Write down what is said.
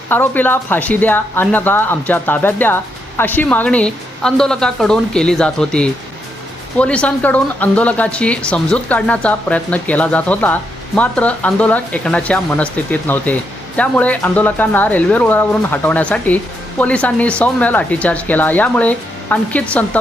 आरोपीला फाशी द्या, अन्यथा आमच्या ताब्यात द्या, अशी मागणी आंदोलकाकडून केली जात होती. पोलिसांकडून आंदोलकाची समजूत काढण्याचा प्रयत्न केला जात होता, मात्र आंदोलक ऐकण्याच्या मनस्थितीत नव्हते. त्यामुळे आंदोलकांना रेल्वे रुळावरून हटवण्यासाठी पोलिसांनी सौम्य लाठीचार्ज केला. यामुळे आणखीच संतप्त.